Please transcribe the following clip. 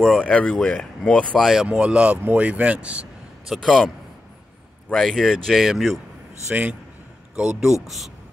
World everywhere. More fire, more love, more events to come right here at JMU. See? Go Dukes.